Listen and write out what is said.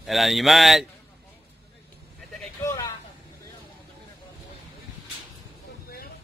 El animal.